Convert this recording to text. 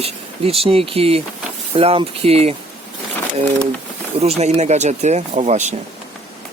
Liczniki, lampki, różne inne gadżety. O właśnie.